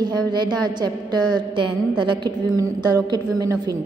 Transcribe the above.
We have read our chapter 10, The Rocket Women of India.